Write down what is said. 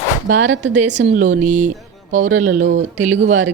భారతదేశంలోని పౌరులలో తెలుగువారికి.